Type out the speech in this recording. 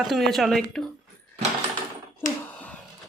তুমিও চলো একটু।